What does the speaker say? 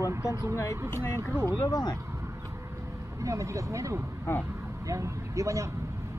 Kuantan sungai itu sungai yang keruh ke bang eh? Ini yang macam kat sungai tu. Ha. Yang dia banyak.